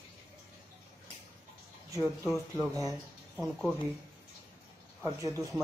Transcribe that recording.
जो दोस्त लोग हैं उनको भी और जो दुश्मन।